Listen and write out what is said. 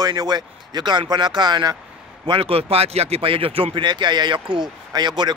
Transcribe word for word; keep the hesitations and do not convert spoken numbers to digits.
Anywhere. You gone pan a corner, one little party you keep and you just jump in the car, your crew, and you go there.